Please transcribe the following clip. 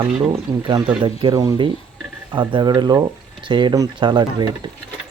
వాళ్ళు ఇంకా అంత దగ్గర ఉండి ఆ దగడిలో చేయడం చాలా గ్రేట్.